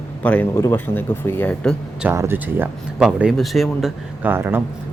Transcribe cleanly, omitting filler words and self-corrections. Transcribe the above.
പറയുന്നു, ഒരു വർഷം നിങ്ങൾക്ക് ഫ്രീ ആയിട്ട് ചാർജ് ചെയ്യാം. അപ്പോൾ അവിടെയും വിഷയമുണ്ട്. കാരണം